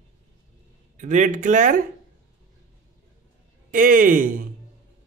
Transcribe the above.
Red color A.